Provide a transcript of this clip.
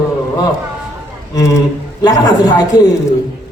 และคำถามสุดท้ายคือ